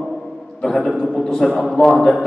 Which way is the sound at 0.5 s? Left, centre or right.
Centre.